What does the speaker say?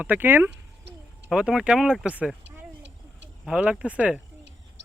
মোত্তাকিন বাবা, তোমার কেমন লাগতেছে? ভালো লাগতেছে?